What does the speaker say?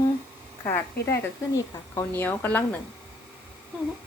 ขาดไม่ได้ก็คือนี่ค่ะข้าวเหนียวกำลังนึ่ง